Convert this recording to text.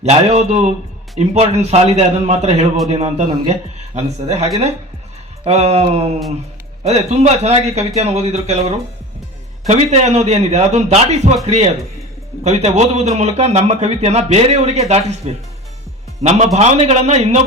ಯಾವ್ಯಾವುದು ಇಂಪಾರ್ಟೆಂಟ್ ಸಾಲಿದೆ ಅದನ್ನು ಮಾತ್ರ ಹೇಳ್ಬೋದೇನೋ ಅಂತ ನನಗೆ ಅನಿಸ್ತದೆ. ಹಾಗೆಯೇ ಅದೇ ತುಂಬ ಚೆನ್ನಾಗಿ ಕವಿತೆಯನ್ನು ಓದಿದರು ಕೆಲವರು. ಕವಿತೆ ಅನ್ನೋದು ಏನಿದೆ ಅದನ್ನು ದಾಟಿಸುವ ಕ್ರಿಯೆ ಅದು. ಕವಿತೆ ಓದುವುದರ ಮೂಲಕ ನಮ್ಮ ಕವಿತೆಯನ್ನು ಬೇರೆಯವರಿಗೆ ದಾಟಿಸಬೇಕು, ನಮ್ಮ ಭಾವನೆಗಳನ್ನು ಇನ್ನೊಬ್ಬ.